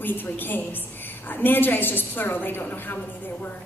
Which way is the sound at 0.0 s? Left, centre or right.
Left.